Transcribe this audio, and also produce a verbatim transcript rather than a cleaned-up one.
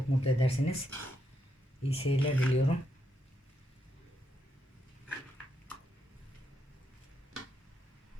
Mutlu edersiniz. İyi seyirler diliyorum.